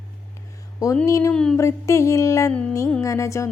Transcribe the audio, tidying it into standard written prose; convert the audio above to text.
ഒന്നിനും വൃത്തിയില്ലെന്നിങ്ങനെ.